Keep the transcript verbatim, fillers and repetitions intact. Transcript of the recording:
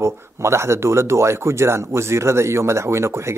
Madaxda dowladda oo ay ku jiraan wasiirada iyo madaxweyne ku-xigeen.